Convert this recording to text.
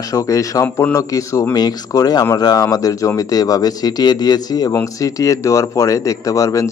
এই সম্পূর্ণ কিছু মিক্স করে আমরা আমাদের জমিতে এভাবে ছিটিয়ে দিয়েছি এবং ছিটিয়ে দেওয়ার পরে দেখতে পারবেন।